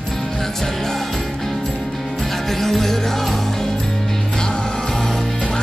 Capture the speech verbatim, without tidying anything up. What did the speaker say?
That's a love. I've been with it all. Ah.